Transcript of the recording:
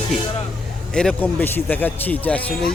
কি এরকম বেশি দেখাচ্ছি যে আসলে।